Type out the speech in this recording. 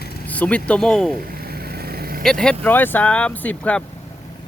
สุมิโตโม SH 130ครับ